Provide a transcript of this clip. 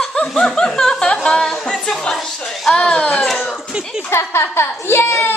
It's a flashlight. Oh. Yay!